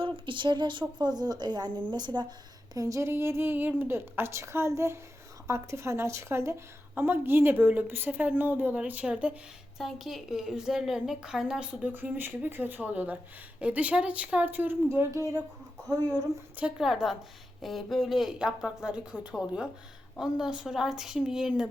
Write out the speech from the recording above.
İçeriler çok fazla, yani mesela pencere 7/24 açık halde, aktif hani açık halde ama yine böyle bu sefer ne oluyorlar içeride? Sanki üzerlerine kaynar su dökülmüş gibi kötü oluyorlar. Dışarı çıkartıyorum, gölge yere koyuyorum. Tekrardan böyle yaprakları kötü oluyor. Ondan sonra artık şimdi yerini